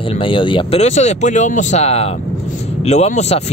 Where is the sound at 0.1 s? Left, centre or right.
Left.